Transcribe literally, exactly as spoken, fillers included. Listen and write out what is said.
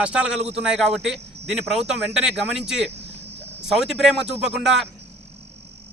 నష్టాలు కలుగుతున్నాయి. కాబట్టి దీన్ని ప్రభుత్వం వెంటనే గమనించి సౌతి ప్రేమ చూపకుండా.